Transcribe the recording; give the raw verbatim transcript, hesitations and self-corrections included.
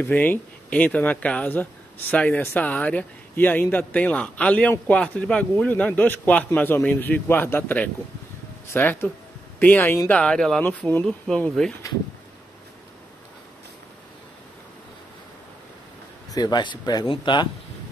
Vem, entra na casa, sai nessa área e ainda tem lá. Ali é um quarto de bagulho, né? Dois quartos mais ou menos de guardar treco, certo? Tem ainda a área lá no fundo, vamos ver. Você vai se perguntar.